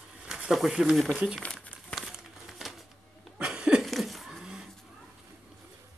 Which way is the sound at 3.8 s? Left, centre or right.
Centre.